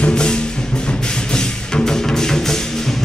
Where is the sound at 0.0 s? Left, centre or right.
Centre.